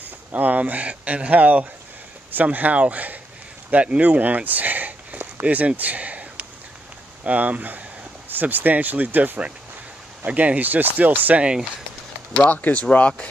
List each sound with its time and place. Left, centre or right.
0.0 s speech: right
5.8 s a sound: right
7.2 s speech: right
12.4 s speech: left